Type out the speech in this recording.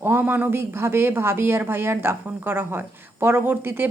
অমানবিকভাবে ভাবি আর ভাইয়ার দাফন করা হয়। পরবর্তীতে।